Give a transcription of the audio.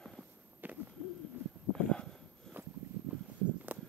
Her.